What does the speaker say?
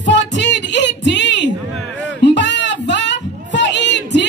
14 ED. Mbavha for ED.